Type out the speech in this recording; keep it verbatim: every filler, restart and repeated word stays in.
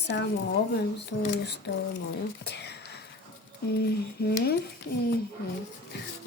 Само робимо з другою стороною. Угу, угу.